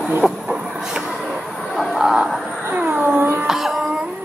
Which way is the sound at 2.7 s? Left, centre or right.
Right.